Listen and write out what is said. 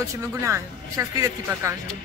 Короче, мы гуляем. Сейчас креветки покажем.